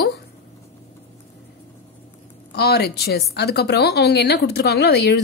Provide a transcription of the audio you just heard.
RHS. அதுக்கப்புறம் அவங்க என்ன கொடுத்துருக்காங்களோ அதை எழுதணும்.